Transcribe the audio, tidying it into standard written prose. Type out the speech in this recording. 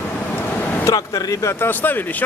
Трактор ребята оставили.